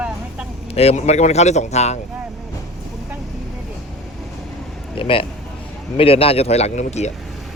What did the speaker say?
ให้ตั้งที เออมันเข้าได้สองทาง ใช่คุณตั้งทีเลยดิ เดี๋ยวแม่ ไม่เดินหน้าจะถอยหลังนะเมื่อกี้อะ